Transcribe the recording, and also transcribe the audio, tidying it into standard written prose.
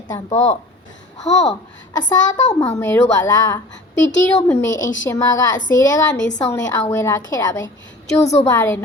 အသံပေါ့။ဟောအစားအသောက်မောင်မယ်တို့ပါလား။ပီတီတို့မမေအိမ်ရှင်မကဈေးထဲကနေစုံလင်အောင်ဝယ်လာခဲ့တာပဲ။ကြိုးစိုးပါတယ်။